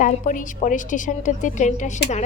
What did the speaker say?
তারপরেই পরের স্টেশনটাতে ট্রেনটা এসে দাঁড়ায়।